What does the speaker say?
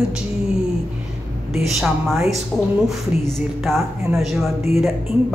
De deixar mais ou no freezer, tá? É na geladeira embaixo.